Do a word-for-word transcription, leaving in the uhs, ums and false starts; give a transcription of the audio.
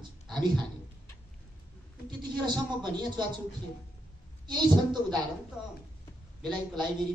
हामी खाने। त्यतिखेरसम्म पनि यहाँ छुवाछुत थिएन। यही छ नि त उदाहरण त। बेलायतको लाइब्रेरी।